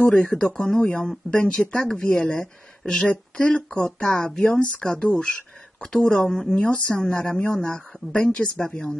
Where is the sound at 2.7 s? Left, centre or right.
Centre.